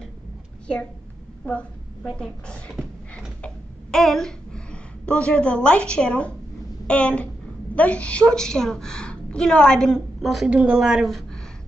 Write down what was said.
Here, well, right there. And those are the Life channel and the Shorts channel. You know, I've been mostly doing a lot of